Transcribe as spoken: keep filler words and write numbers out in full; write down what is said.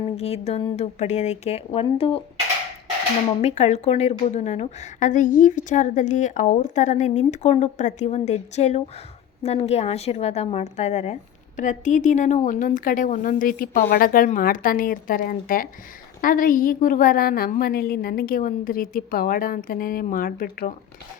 ನನಗೆ ಇದೊಂದು ಪಡೆಯೋದಕ್ಕೆ ಒಂದು ನಮ್ಮ ಮಮ್ಮಿ ಕಳ್ಕೊಂಡಿರ್ಬೋದು ನಾನು, ಆದರೆ ಈ ವಿಚಾರದಲ್ಲಿ ಅವ್ರ ಥರನೇ ನಿಂತ್ಕೊಂಡು ಪ್ರತಿಯೊಂದು ಹೆಜ್ಜೆಯಲ್ಲೂ ನನಗೆ ಆಶೀರ್ವಾದ ಮಾಡ್ತಾಯಿದ್ದಾರೆ. ಪ್ರತಿದಿನವೂ ಒಂದೊಂದು ಕಡೆ ಒಂದೊಂದು ರೀತಿ ಪವಾಡಗಳು ಮಾಡ್ತಾನೆ ಇರ್ತಾರೆ ಅಂತೆ. ಆದರೆ ಈ ಗುರುವಾರ ನಮ್ಮ ಮನೇಲಿ ನನಗೆ ಒಂದು ರೀತಿ ಪವಾಡ ಅಂತಲೇ ಮಾಡಿಬಿಟ್ರು.